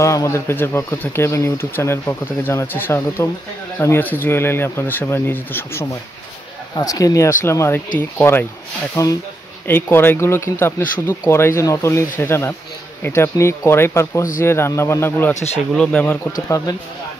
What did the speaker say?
আমাদের পেজের পক্ষ থেকে এবং ইউটিউব চ্যানেলের পক্ষ থেকে জানাচ্ছি স্বাগতম। আমি আছি জুয়েল আলী, আপনাদের সেবায় নিয়োজিত সবসময়। আজকে নিয়ে আসলাম আরেকটি কড়াই। এখন এই কড়াইগুলো কিন্তু আপনি শুধু কড়াই যে not only সেটা না, এটা আপনি কড়াই পারপোজ যে রান্নাবান্নাগুলো আছে সেগুলো ব্যবহার করতে পারবেন।